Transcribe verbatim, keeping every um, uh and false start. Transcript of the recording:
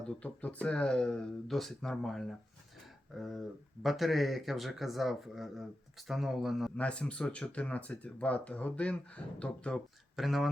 Тобто це досить нормально. Е, Батарея, як я вже казав, е, е, встановлена на сімсот чотирнадцять ватт годин, тобто при